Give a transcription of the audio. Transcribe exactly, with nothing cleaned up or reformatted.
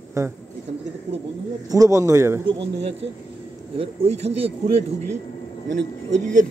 হ্যাঁ, এখান থেকে তো পুরো বন্ধ হয়ে যাচ্ছে, পুরো বন্ধ হয়ে যাবে, পুরো বন্ধ হয়ে যাচ্ছে। এবার ওইখান থেকে ঘুরে ঢুকলি, মানে ওইদিকে।